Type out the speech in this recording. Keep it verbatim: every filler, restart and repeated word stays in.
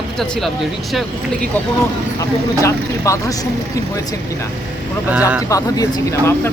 জানতে চাচ্ছিলাম যে রিক্সায় উঠলে কি কখনো আপনি কোনো যাত্রীর বাধার সম্মুখীন হয়েছেন কিনা, কোনো যাত্রী বাধা দিয়েছে কিনা, বা আপনার।